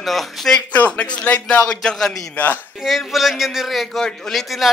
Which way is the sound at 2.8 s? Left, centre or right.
Centre.